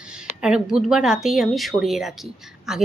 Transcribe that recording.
আর বুধবার রাতেই আমি সরিয়ে রাখি। আগে।